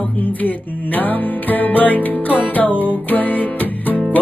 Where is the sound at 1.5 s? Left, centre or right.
Left.